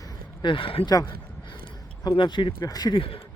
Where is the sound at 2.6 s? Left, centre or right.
Left.